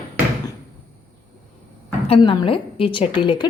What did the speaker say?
അത് നമ്മൾ ഈ ചട്ടിയിലേക്ക്.